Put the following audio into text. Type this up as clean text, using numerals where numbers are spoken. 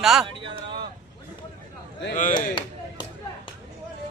ஏய்.